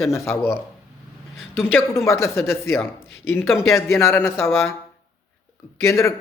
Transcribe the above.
नसावं. तुमच्या कुटुंबातला सदस्य इन्कम टॅक्स देणारा नसावा. केंद्र.